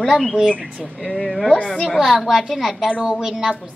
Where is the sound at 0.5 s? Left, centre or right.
Right.